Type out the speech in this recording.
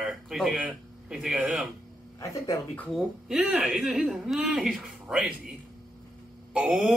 What do you think of him? I think that'll be cool. Yeah, he's crazy. Oh.